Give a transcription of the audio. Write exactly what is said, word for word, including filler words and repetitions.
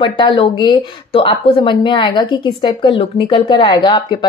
दुपट्टा लोगे तो आपको समझ में आएगा कि किस टाइप का लुक निकल कर आएगा आपके पास।